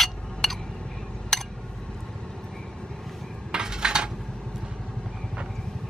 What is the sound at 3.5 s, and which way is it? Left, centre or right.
Dishes, centre.